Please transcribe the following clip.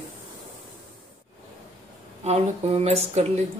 आंवले को मैं मैश कर ली हूँ।